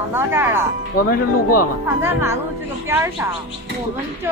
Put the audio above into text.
躺到这儿了。我们是路过嘛？躺在马路这个边儿上，我们就。